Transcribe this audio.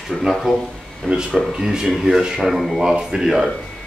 Knuckle, and it's got gears in here as shown on the last video.